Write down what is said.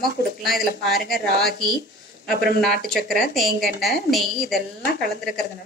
கொடுக்கலாம். இதில் பாருங்கள், ராகி, அப்புறம் நாட்டு சக்கரை, தேங்காய் எண்ணெய், நெய் இதெல்லாம் கலந்துருக்கிறதுனால.